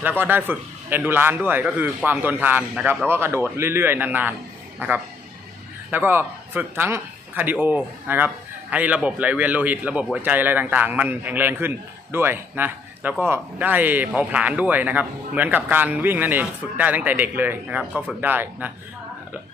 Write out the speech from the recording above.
แล้วก็ได้ฝึก endurance ด้วยก็คือความทนทานนะครับ แล้วก็กระโดดเรื่อยๆ นานๆนะครับ แล้วก็ฝึกทั้ง cardio นะครับ ให้ระบบไหลเวียนโลหิต ระบบหัวใจอะไรต่างๆ มันแข็งแรงขึ้นด้วยนะ แล้วก็ได้เผาผลาญด้วยนะครับ เหมือนกับการวิ่งนั่นเอง ฝึกได้ตั้งแต่เด็กเลยนะครับ ก็ฝึกได้นะ